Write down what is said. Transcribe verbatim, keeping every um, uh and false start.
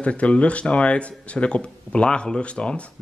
Zet ik de luchtsnelheid zet ik op, op lage luchtstand.